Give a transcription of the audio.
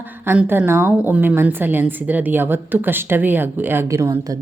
ಅಂತ ನಾವು ಒಮ್ಮೆ ಮನಸ್ಸಲ್ಲಿ ಅನಿಸಿದರೆ ಅದು ಯಾವತ್ತೂ ಕಷ್ಟವೇ ಆಗಿರುವಂಥದ್ದು.